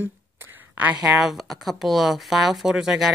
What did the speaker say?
I have a couple of file folders I got.